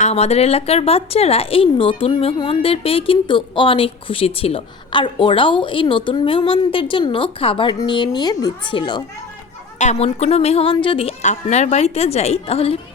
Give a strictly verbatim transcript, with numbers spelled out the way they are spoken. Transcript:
আমাদের এলাকার বাচ্চারা এই নতুন মেহমানদের পেয়ে কিন্তু অনেক খুশি ছিল, আর ওরাও এই নতুন মেহমানদের জন্য খাবার নিয়ে নিয়ে দিচ্ছিল। এমন কোনো মেহমান যদি আপনার বাড়িতে যায় তাহলে।